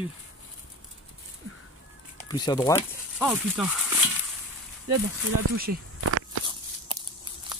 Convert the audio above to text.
Plus à droite. Oh putain. C'est bon, il a touché.